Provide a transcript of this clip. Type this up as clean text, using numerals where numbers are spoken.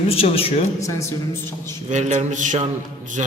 Çalışıyor. Sensörümüz çalışıyor. Verilerimiz şu an düzenli.